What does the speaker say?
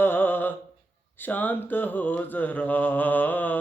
शांत हो जरा.